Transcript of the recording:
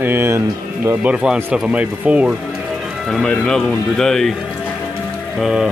And the butterfly and stuff I made before, and I made another one today.